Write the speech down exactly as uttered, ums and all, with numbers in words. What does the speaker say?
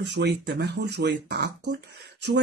شوية تمهل، شوية تعقل، شوية.